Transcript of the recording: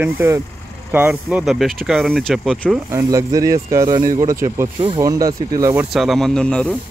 కార్స్లో the best car అని చెప్పొచ్చు and luxurious car అని కూడా చెప్పొచ్చు. Honda city lovers చాలామంది ఉన్నారు.